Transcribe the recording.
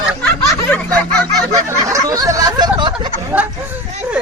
उचला, उचला, उचला, उचला, उचला.